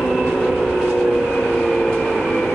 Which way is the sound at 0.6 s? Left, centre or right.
Centre.